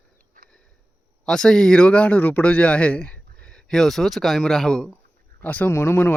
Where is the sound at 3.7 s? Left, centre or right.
Centre.